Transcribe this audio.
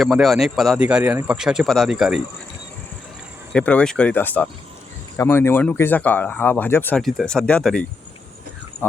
मध्ये अनेक पदाधिकारी आणि पक्षाचे पदाधिकारी हे प्रवेश करीत असतात. त्यामुळे निवडणुकीचा काळ हा भाजपसाठी सध्या तरी.